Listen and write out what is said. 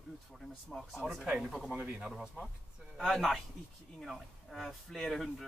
Utfordring med smakssanser. Har du peiling på hvor mange viner du har smakt? Nei, ikke, ingen aning. Flere hundre.